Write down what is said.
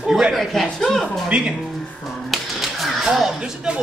You ready? Begin. Paul, there's a double.